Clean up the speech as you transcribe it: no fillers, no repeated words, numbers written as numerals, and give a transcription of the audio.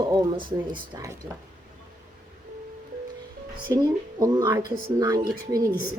Olmasını isterdin. Senin onun arkasından gitmeni.